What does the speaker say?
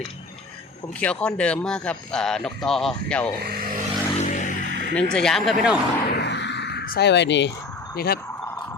ผมเขียวค้อนเดิมมากครับนกต่อเจ้า หนึ่งสยามครับพี่น้อง ใส่ไว้นี่นี่ครับ